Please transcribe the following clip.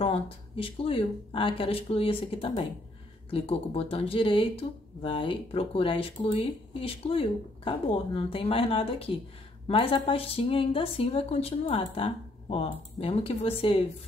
Pronto, excluiu. Ah, quero excluir esse aqui também. Clicou com o botão direito, vai procurar excluir e excluiu. Acabou, não tem mais nada aqui. Mas a pastinha ainda assim vai continuar, tá? Ó, mesmo que você